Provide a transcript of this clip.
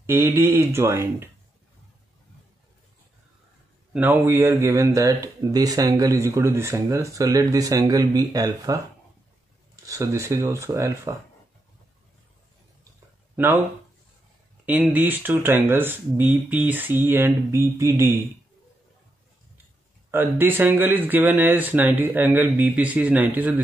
AD is joined. Now we are given that this angle is equal to this angle. So let this angle be alpha. So this is also alpha. Now in these two triangles BPC and BPD, this angle is given as 90, angle BPC is 90, so this